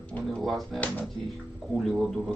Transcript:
Вони, власне, на тій кулі лодовика.